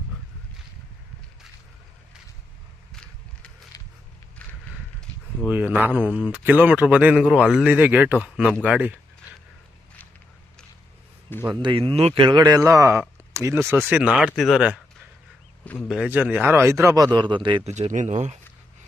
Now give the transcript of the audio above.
ಅಯ್ಯೋ, ನಾನು 1 ಕಿಲೋಮೀಟ್ರ್ ಬಂದಿದ್ದೀನಿ ಗುರು, ಅಲ್ಲಿದೆ ಗೇಟು ನಮ್ಮ ಗಾಡಿ. ಬಂದೆ. ಇನ್ನೂ ಕೆಳಗಡೆ ಎಲ್ಲ ಇನ್ನು ಸಸಿ ನಾಟ್ತಿದ್ದಾರೆ. ಬೇಜಾನ್. ಯಾರೋ ಹೈದ್ರಾಬಾದ್ ಅವ್ರದ್ದಂತೆ ಇದು ಜಮೀನು.